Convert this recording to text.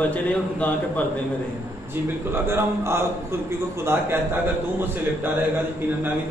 बचे रहे और खुदा के पर्दे में रहे। जी बिल्कुल, अगर हम खुद, क्योंकि खुदा कहता है अगर तू मुझसे लिपटा रहेगा, यकीनन मैं भी।